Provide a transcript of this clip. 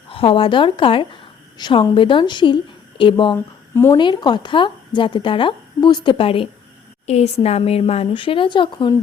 হওয়া দরকার সংবেদনশীল এবং মনের কথা যাতে তারা বুঝতে পারে। এস নামের মানুষেরা যখন